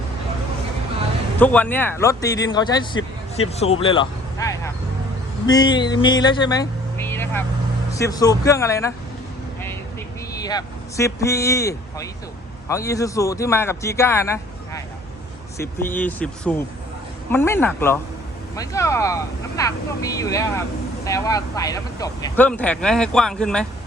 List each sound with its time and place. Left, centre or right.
1.4 s speech: centre
10.4 s speech: centre